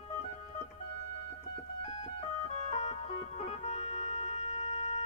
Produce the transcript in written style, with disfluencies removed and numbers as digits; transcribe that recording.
(no speech)